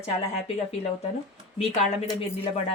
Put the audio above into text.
చాలా హ్యాపీగా ఫీల్ అవుతాను. మీ కాళ్ళ మీద మీరు నిలబడాలి.